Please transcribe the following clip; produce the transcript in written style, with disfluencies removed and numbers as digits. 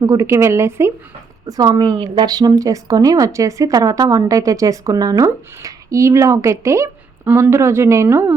గుడికి వెళ్ళేసి స్వామి దర్శనం చేసుకొని వచ్చేసి తర్వాత వంట అయితే చేసుకున్నాను. ఈ వ్లాగ్ అయితే ముందు రోజు నేను